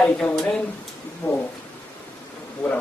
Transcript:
의 경우는 뭐라고.